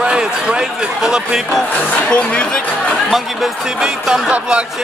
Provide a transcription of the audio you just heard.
It's crazy, it's full of people, cool music. MonkeyBiz TV, thumbs up, like, share.